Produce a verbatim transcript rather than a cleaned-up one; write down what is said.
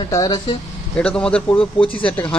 Tyre আছে। এটা তোমাদের পড়বে পঁচিশ হাজার টাকা।